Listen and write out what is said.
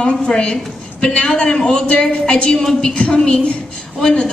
For it. But now that I'm older, I dream of becoming one of the